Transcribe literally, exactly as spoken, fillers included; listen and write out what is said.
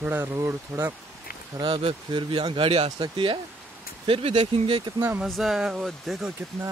थोड़ा रोड थोड़ा खराब है, फिर भी यहाँ गाड़ी आ सकती है, फिर भी देखेंगे कितना मज़ा है। वो देखो कितना।